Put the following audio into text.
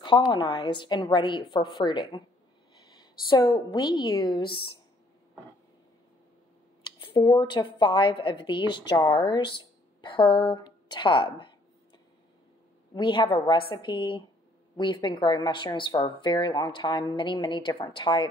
Colonized and ready for fruiting. So we use 4 to 5 of these jars per tub. We have a recipe. We've been growing mushrooms for a very long time, many, many different types.